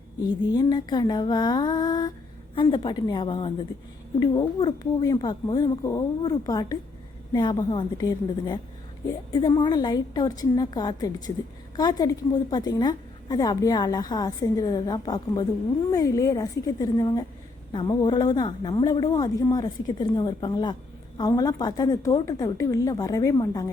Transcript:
இது என்ன கனவா, அந்த பாட்டு ஞாபகம் வந்தது. இப்படி ஒவ்வொரு பூவையும் பார்க்கும்போது நமக்கு ஒவ்வொரு பாட்டு ஞாபகம் வந்துகிட்டே இருந்ததுங்க. இதமான லைட்டாக ஒரு சின்ன காற்று அடிச்சுது. காற்று அடிக்கும்போது பார்த்திங்கன்னா அது அப்படியே அழகாக அசைஞ்சதை தான் பார்க்கும்போது உண்மையிலேயே ரசிக்க தெரிஞ்சவங்க, நம்ம ஓரளவு தான், நம்மளை விடவும் அதிகமாக ரசிக்க தெரிஞ்சவங்க இருப்பாங்களா, அவங்களாம் பார்த்தா அந்த தோட்டத்தை விட்டு வெளில வரவே மாட்டாங்க.